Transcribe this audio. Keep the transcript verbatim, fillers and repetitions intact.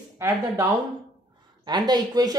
At the down, and the equation.